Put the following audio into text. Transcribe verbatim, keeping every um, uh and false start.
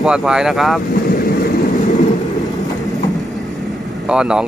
ปลอดภัยนะครับ ก็หนอง